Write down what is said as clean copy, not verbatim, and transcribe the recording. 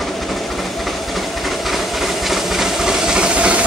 (no speech)